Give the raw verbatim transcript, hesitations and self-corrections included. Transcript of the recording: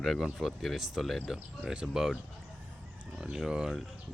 Dragon fruit diri sa Toledo. Diri sa Baud.